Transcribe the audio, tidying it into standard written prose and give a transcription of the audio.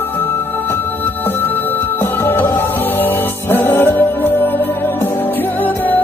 사랑하는 그대.